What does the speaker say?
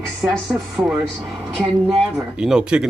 Excessive force can never. You know, kicking.